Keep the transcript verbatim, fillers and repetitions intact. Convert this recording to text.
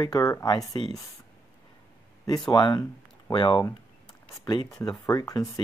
Trigger I Cs. This one will split the frequency.